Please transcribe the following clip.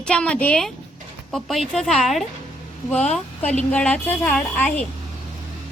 याच्यामध्ये पपईचं झाड व कलिंगडाचं झाड आहे.